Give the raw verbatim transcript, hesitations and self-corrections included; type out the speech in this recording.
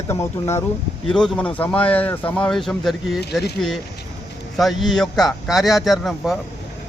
అవుతున్నారు. ఈరోజు మనం సమా సమావేశం జరిగి జరిపి స- ఈ యొక్క కార్యాచరణ.